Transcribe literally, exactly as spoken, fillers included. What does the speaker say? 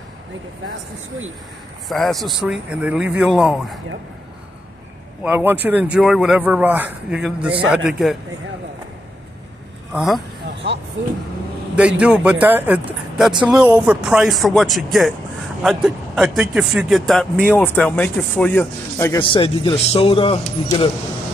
Make it fast and sweet. Fast and sweet, and they leave you alone. Yep. Well, I want you to enjoy whatever uh, you're going to decide to get. They have a, Uh-huh. a hot food. They do, but that that's a little overpriced for what you get. I think I think if you get that meal, if they'll make it for you, like I said, you get a soda, you get a.